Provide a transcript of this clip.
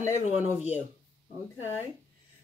Every one of you. Okay.